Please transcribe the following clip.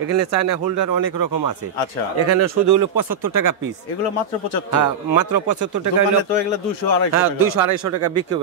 এখানে China holder অনেক রকম আছে। আচ্ছা, এখানে শুধু হলো 75 টাকা পিস। এগুলো মাত্র 75? হ্যাঁ, মাত্র 75 টাকা। তো এগুলো 200 250। হ্যাঁ, 200-250 টাকা বিক্রি।